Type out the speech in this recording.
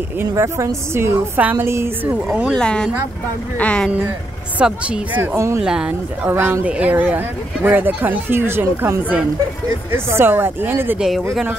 In reference to families who own land and subchiefs who own land around the area where the confusion comes in. So at the end of the day, we're going to